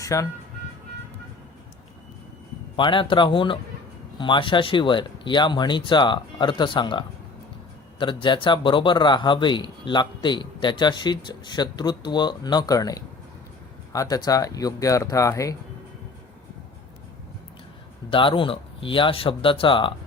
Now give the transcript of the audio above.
पाण्यात राहून माशाशी वैर या म्हणीचा अर्थ सांगा. तर ज्याच्या बरोबर राहावे लागते त्याच्याशीच शत्रुत्व न करणे हा त्याचा योग्य अर्थ आहे. दारुण या शब्दाचा.